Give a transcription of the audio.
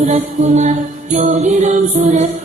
Kumar Yogi Ram Surat.